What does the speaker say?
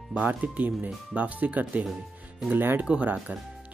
भारतीय टीम ने वापसी करते हुए इंग्लैंड को हराकर।